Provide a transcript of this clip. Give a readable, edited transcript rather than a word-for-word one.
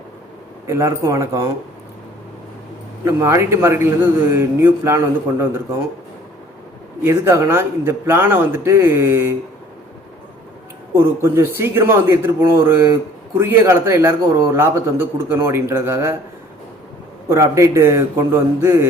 எல்லாருக்கும் வணக்கம். நம்ம ஆடிட்டி மார்க்கெட்டிங்லேருந்து ஒரு நியூ பிளான் வந்து கொண்டு வந்திருக்கோம். எதுக்காகனா இந்த பிளானை வந்துட்டு ஒரு கொஞ்சம் சீக்கிரமாக வந்து எடுத்துகிட்டு போகணும், ஒரு குறுகிய காலத்தில் எல்லாருக்கும் ஒரு லாபத்தை வந்து கொடுக்கணும் அப்படின்றதுக்காக ஒரு அப்டேட்டு கொண்டு வந்து.